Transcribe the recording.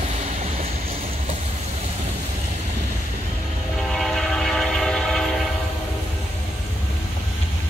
(no speech)